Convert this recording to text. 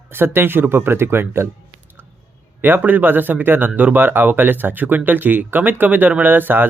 87 रुपये प्रति क्विंटल. यापुढील बाजार समिती नंदुरबार. आवक आले 700 क्विंटलची. कमीत कमी दर मिळाला 6.